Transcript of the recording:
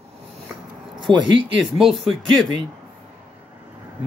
For he is most forgiving,